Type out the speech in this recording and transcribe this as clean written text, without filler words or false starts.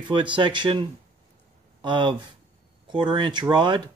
Foot section of 1/4 inch rod.